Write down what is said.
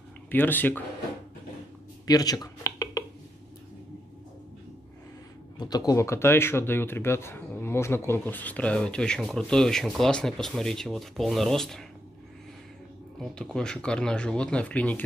Персик. Перчик. Вот такого кота еще отдают, ребят. Можно конкурс устраивать. Очень крутой, очень классный. Посмотрите, вот в полный рост. Вот такое шикарное животное в клинике.